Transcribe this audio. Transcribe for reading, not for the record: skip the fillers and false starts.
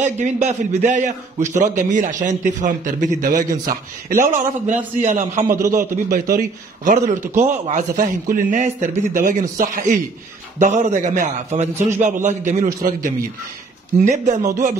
Like جميل بقى في البداية واشتراك جميل عشان تفهم تربيه الدواجن صح. الأول أعرفك بنفسي، أنا محمد رضا، طبيب بيطري، غرض الارتقاء، وعايز افهم كل الناس تربيه الدواجن الصح إيه. ده غرض يا جماعة، فما تنسونوش بقى بال like الجميل والاشتراك الجميل. نبدا الموضوع.